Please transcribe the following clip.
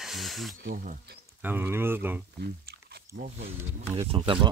Ang ni mo tong. Hingke chwng tabuk.